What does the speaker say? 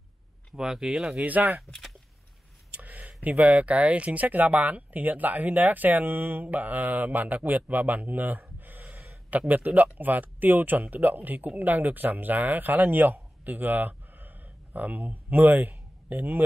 Và ghế là ghế da. Thì về cái chính sách giá bán thì hiện tại Hyundai Accent bản đặc biệt và bản đặc biệt tự động và tiêu chuẩn tự động thì cũng đang được giảm giá khá là nhiều, từ 10 đến